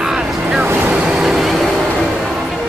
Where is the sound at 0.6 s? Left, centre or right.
Right.